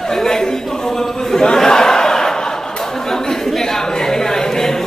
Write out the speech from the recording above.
Gaji pun berapa. Back up. Yeah, and then.